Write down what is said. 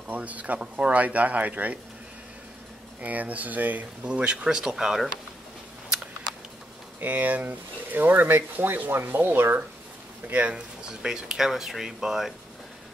This is copper chloride dihydrate, and this is a bluish crystal powder. And in order to make 0.1 molar, again, this is basic chemistry, but